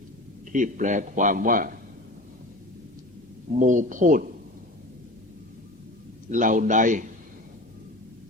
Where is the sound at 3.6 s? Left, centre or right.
Right.